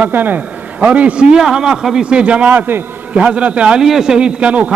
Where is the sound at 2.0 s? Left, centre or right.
Right.